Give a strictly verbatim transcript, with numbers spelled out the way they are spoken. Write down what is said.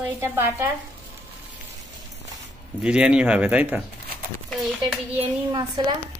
এটা বাটার। বিরিয়ানি হবে তাই তো? তো এটা বিরিয়ানি মশলা।